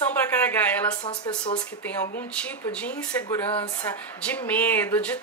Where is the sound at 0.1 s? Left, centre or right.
Centre.